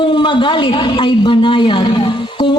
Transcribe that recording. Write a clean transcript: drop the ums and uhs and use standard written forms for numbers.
Kung magalit ay banayad, kung